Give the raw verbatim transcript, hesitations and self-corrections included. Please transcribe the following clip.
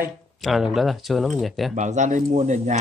À đường đất à, chưa lắm nhỉ thế. Bảo ra đây mua nền nhà.